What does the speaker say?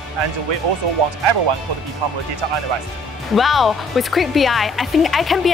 And we also want everyone could become a data analyst. Wow, with QuickBI, I think I can be